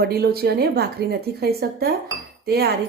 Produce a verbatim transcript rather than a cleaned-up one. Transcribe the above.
વડીલો છે અને ભાખરી નથી ખાઈ શકતા, તે આ રીતે.